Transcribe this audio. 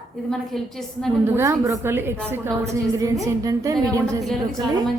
ఇది మనకు హెల్ప్ చేస్తుంది. ముందుగా బ్రోకలీ ఎగ్స్ కావాల్సిన ఇంగ్రీడియంట్స్ ఏంటంటే medium size broccoli.